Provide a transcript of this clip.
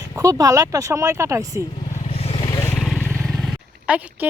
খুব ভালো একটা সময় কাটাইছি।